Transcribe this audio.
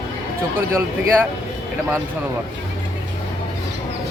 চোখের জল থেকে এটা মানসরোবর।